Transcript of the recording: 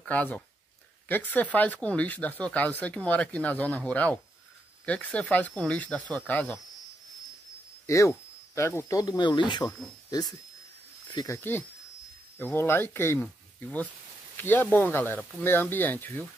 Casa, ó. O que que você faz com o lixo da sua casa? Você que mora aqui na zona rural, o que que você faz com o lixo da sua casa, ó? Eu pego todo o meu lixo, ó. Esse fica aqui, eu vou lá e queimo. E você, que é bom, galera, pro meio ambiente, viu?